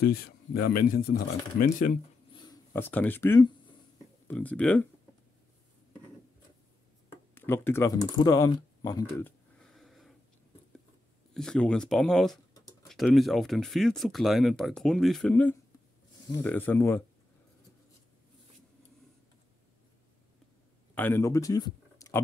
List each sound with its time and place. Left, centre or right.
0.0 s speech: left
2.3 s speech: centre
7.3 s speech: centre
11.3 s speech: centre
20.9 s speech: centre